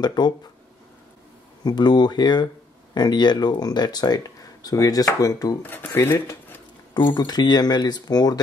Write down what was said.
The top, blue here and yellow on that side. So we are just going to fill it. 2 to 3 ml is more